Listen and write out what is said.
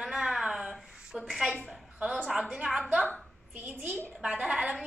أنا كنت خايفة خلاص، عضني عضه في ايدي، بعدها قلبني.